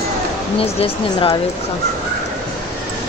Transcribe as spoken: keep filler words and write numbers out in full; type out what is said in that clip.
Мне здесь не нравится.